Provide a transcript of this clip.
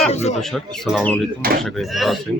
প্রিয় দর্শক, আসসালামু আলাইকুম। আশা করি ভালো আছেন।